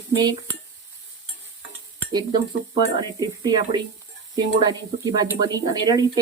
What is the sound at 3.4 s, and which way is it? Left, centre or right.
Speech, centre.